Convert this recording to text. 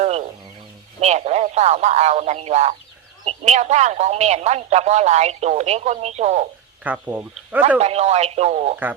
อ แม่ก็เลยฟ้าวมาเอานั่นล่ะ แนวทางของแม่มันก็บ่หลายตัวเด้คนมีโชค ครับผม เออ มันก็น้อยตัว ครับ